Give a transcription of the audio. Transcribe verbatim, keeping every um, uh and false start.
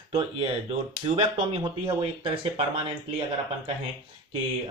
तो ये जो ट्यूबेक्टोमी होती है वो एक तरह से परमानेंटली अगर अपन कहें कि।